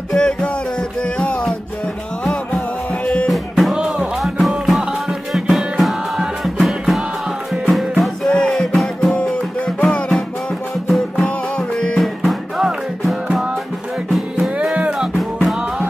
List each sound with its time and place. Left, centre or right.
0.1 s music: centre
3.3 s music: centre
3.7 s music: centre
4.2 s music: centre
8.3 s music: centre
9.1 s music: centre
12.2 s music: centre
14.6 s music: centre